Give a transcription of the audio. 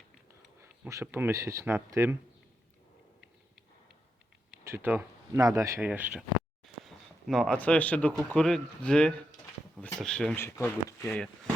Muszę pomyśleć nad tym, czy to nada się jeszcze. No, a co jeszcze do kukurydzy? Wystraszyłem się, kogut pieje.